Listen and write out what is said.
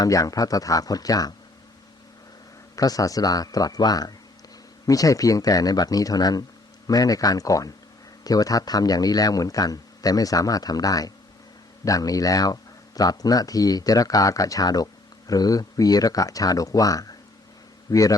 อย่างพระตถาคตเจ้า พระศาสดาตรัสว่า มิใช่เพียงแต่ในบัดนี้เท่านั้น แม้ในการก่อน เทวทัตทำอย่างนี้แล้วเหมือนกัน แต่ไม่สามารถทำได้ ดังนี้แล้วตรัสณทีจรกากชาดก หรือวีรกชาดกว่า วีร